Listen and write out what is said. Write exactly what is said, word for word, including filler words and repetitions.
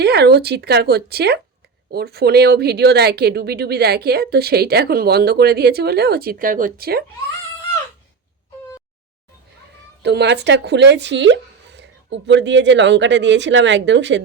আর ও চিৎকার করছে, ওর ফোনে ও ভিডিও দেখে, ডুবি ডুবি দেখে, তো সেইটা এখন বন্ধ করে দিয়েছে বলে ও চিৎকার করছে। তো মাছটা খুলেছি, উপর দিয়ে যে লঙ্কাটা দিয়েছিলাম একদম সে।